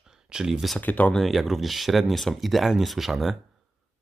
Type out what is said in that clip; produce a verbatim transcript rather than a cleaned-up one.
czyli wysokie tony, jak również średnie, są idealnie słyszane.